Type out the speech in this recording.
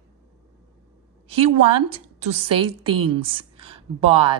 He wanted to say things, but